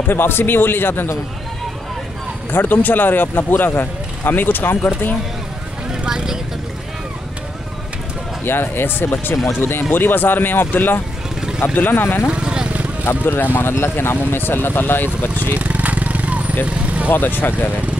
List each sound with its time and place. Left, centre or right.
0.1 s speech: left
2.5 s speech: left
5.9 s speech: centre
8.5 s speech: left
12.3 s vehicle: right
13.2 s speech: left
13.6 s speech: left
15.5 s vehicle: right
17.1 s speech: left